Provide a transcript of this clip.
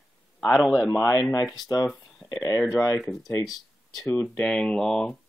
I don't let my Nike stuff air dry because it takes too dang long.